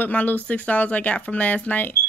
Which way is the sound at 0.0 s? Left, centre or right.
Left.